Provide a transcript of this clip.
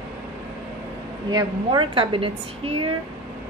We have more cabinets here.